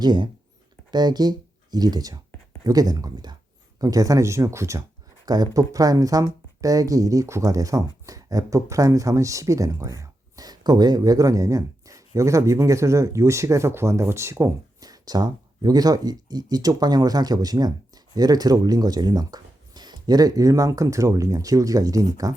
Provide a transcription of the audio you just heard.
여기에 빼기 1이 되죠. 이게 되는 겁니다. 그럼 계산해 주시면 9죠. 그러니까 f'3 빼기 1이 9가 돼서 f'3은 10이 되는 거예요. 그러니까 왜 그러냐면 여기서 미분계수를 요 식에서 구한다고 치고, 자, 여기서 이쪽 방향으로 생각해 보시면 얘를 들어 올린 거죠. 1만큼. 얘를 1만큼 들어 올리면 기울기가 1이니까.